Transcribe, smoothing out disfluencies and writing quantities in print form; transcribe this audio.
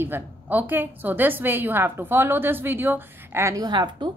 Okay, so this way you have to follow this video and you have to